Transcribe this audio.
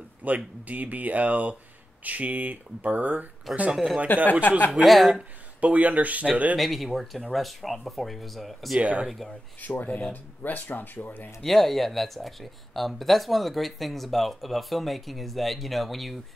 Like DBL Chi Burr or something like that, which was weird, but we understood it. Maybe he worked in a restaurant before he was a security guard. Shorthand. But, restaurant shorthand. Yeah, that's actually. But that's one of the great things about filmmaking is that, you know, when you